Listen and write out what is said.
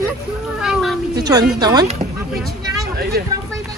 Which one? That one?